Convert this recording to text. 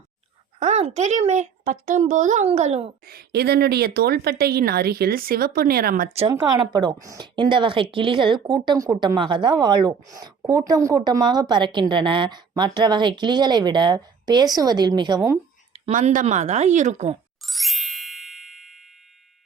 ஆ, தெரியுமே, 19 அங்குலம். இதனுடைய தோள்பட்டையின் அருகில் சிவப்பு நிற மச்சம் காணப்படும். இந்த வகை கிளிகள் கூட்டம் கூட்டமாக தான் வாழும். கூட்டம் கூட்டமாக பறக்கின்றன. மற்ற வகை கிளிகளை விட பேசுவதில் மிகவும் மந்தமாக தான் இருக்கும்.